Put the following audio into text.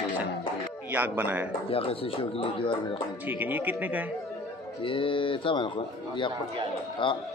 याक बनाया है। याक ऐसे शो के लिए दीवार में रखने। ठीक है, ये कितने का है? ये सब है याक। हाँ।